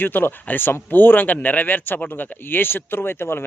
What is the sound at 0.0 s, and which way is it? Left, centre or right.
Speech, left.